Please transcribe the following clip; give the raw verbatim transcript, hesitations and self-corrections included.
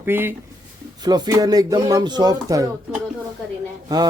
Fluffy અને એકદમ આમ સોફ્ટ થાય. થોડો થોડો કરીને. હા.